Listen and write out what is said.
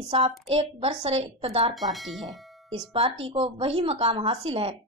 इंसाफ एक बरसर इक़्तिदार पार्टी है। इस पार्टी को वही मकाम हासिल है।